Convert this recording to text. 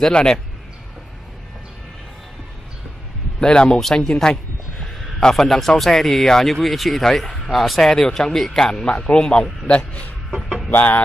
Rất là đẹp. Đây là màu xanh thiên thanh. Ở phần đằng sau xe thì như quý vị anh chị thấy, xe được trang bị cản mạ chrome bóng đây. Và